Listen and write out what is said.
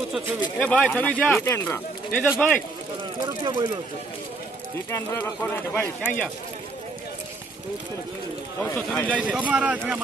એ ભાઈ 26 જ્યાં. જીતેન્દ્ર. તેજસભાઈ. જીતેન્દ્ર લખો ને. ભાઈ ક્યાં ગયા? 1426 જાય છે. તમારા.